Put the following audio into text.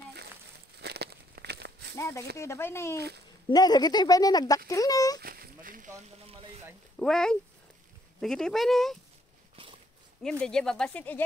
Ne, dagitoy da pay ne. Ne, dagitoy pay ne, nagdakkel ne. Wen. Dagitoy pay ne. Ngem daydiay babassit idiay.